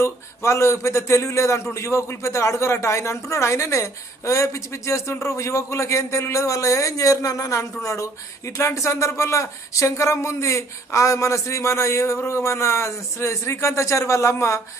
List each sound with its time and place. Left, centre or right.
0.0 s a man's voice: left